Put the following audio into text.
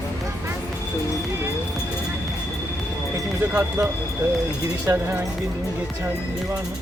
Peki müze kartla girişlerde herhangi bir indirim geçerliliği var mı?